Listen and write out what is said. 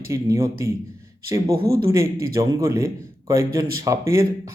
নিয়তি। সে বহু দূরে একটি জঙ্গলে কয়েকজন সাপের।